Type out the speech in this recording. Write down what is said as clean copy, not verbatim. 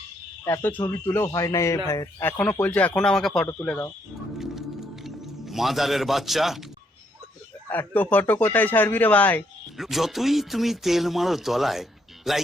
এত ছবি তুলেও হয় না এই ভাইয়ের, এখনো বলছে এখনো আমাকে ফটো তুলে দাও। মাদারের বাচ্চা। এত ফটো কোথায় ছাড়বি রে ভাই? যতই তুমি তেল মারো তলায়।